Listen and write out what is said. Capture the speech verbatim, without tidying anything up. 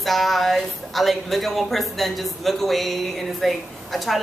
Sides. I like look at one person, then just look away, and it's like I try to.